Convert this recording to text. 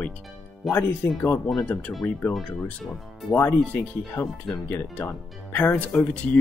Week. Why do you think God wanted them to rebuild Jerusalem? Why do you think He helped them get it done? Parents, over to you.